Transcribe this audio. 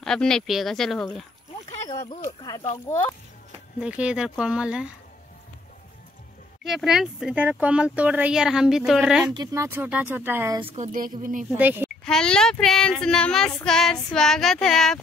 अब नहीं पिएगा, चलो हो गया। खाएगा बाबू, खाएगा गो। देखिए इधर कोमल है। देखिए फ्रेंड्स इधर कोमल तोड़ रही है और हम भी तोड़ रहे हैं। कितना छोटा छोटा है, इसको देख भी नहीं पाते। देखिए। हेलो फ्रेंड्स, नमस्कार, स्वागत है आप।